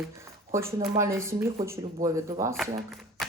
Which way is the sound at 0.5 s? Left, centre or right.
Centre.